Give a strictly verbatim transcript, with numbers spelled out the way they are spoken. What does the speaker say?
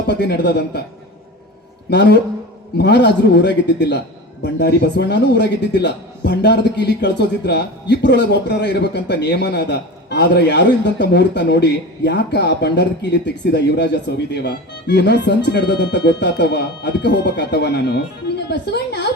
ಪತಿ ನಡೆದದಂತ. ನಾನು ಮಹಾರಾಜರು ಊರಾಗಿದ್ದಿದ್ದಿಲ್ಲ, ಭಂಡಾರಿ ಬಸವಣ್ಣನೂ ಊರಾಗಿದ್ದಿದ್ದಿಲ್ಲ. ಭಂಡಾರದ ಕೀಲಿ ಕಳ್ಸೋದಿದ್ರ ಇಬ್ರೊಳಗ ಒಬ್ರರ ಇರ್ಬೇಕಂತ ನಿಯಮನ ಅದ. ಆದ್ರ ಯಾರು ಇಲ್ದಂತ ಮುಹೂರ್ತ ನೋಡಿ ಯಾಕ ಆ ಭಂಡಾರದ ಕೀಲಿ ತೆಗ್ಸಿದ ಯುವರಾಜ ಸೋವಿದೇವ? ಏನೋ ಸಂಚು ನಡೆದದಂತ ಗೊತ್ತಾತವ, ಅದಕ್ಕೆ ಹೋಗ್ಬೇಕಾತವ ನಾನು. ನಿನ್ನ ಬಸವಣ್ಣ.